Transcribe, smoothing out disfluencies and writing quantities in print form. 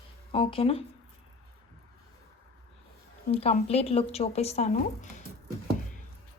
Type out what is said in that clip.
ఓకేనా? Complete look చూపిస్తాను.